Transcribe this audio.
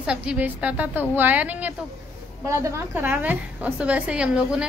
सब्जी बेचता था तो वो आया नहीं है, तो बड़ा दिमाग खराब है। और सुबह से ही हम लोगों ने।